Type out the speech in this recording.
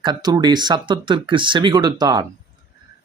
கர்த்தருடைய சத்தத்திற்கு செவி கொடுத்தான்.